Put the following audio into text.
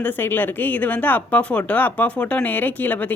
அந்த சைடில் இருக்குது. இது வந்து அப்பா ஃபோட்டோ. அப்பா ஃபோட்டோ நேரே கீழே.